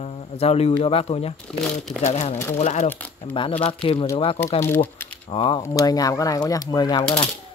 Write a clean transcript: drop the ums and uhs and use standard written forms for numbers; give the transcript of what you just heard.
giao lưu cho bác thôi nhá, chứ thực ra cái hàng này không có lãi đâu. Em bán cho bác thêm rồi cho các bác có cái mua. Đó, 10.000 một cái này có nhá, 10.000 một cái này.